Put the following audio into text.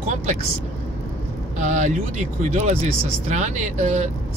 Kompleks ljudi koji dolaze sa strane.